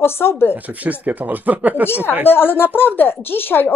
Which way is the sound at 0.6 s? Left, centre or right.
Right.